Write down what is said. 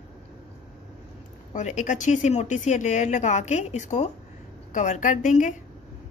और एक अच्छी सी मोटी सी लेयर लगा के इसको कवर कर देंगे।